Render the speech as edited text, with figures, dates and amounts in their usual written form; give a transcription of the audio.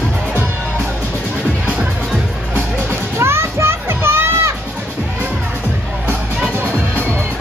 Go, Jessica!